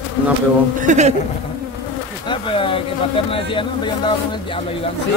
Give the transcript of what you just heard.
No, pero vos. Ah, pero que Paterna decía, no, pero yo andaba con el diablo ayudando. Sí.